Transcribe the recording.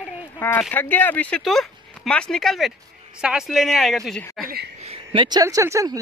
हाँ, थक गया अभी से तू? मास्क निकाल बेट, सांस लेने आएगा तुझे। नहीं, चल चल चल।